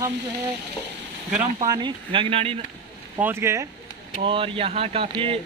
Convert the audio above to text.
हम जो है गर्म पानी गंगनानी पहुंच गए हैं और यहाँ काफ़ी